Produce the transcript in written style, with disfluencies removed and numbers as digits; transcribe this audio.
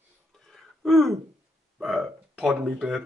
Ooh, pardon me, burp.